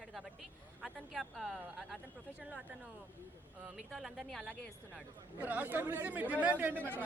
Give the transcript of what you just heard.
కాబట్టి అతనికి అతని ప్రొఫెషన్లో అతను మిగతా వాళ్ళందరినీ అలాగే వేస్తున్నాడు. రాష్ట్రం నుంచి మీ డిమాండ్ ఏంటి మేడం?